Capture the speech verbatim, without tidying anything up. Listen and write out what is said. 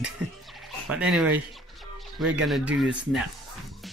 But anyway, we're gonna do this now.